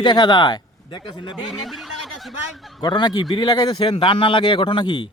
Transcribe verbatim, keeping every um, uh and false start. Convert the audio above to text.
দেখা যায়? ঘটনা কি? বিড়ি লাগাইতেছেন, দান না লাগে, ঘটনা কি?